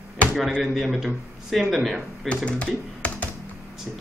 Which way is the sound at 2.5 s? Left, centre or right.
Left.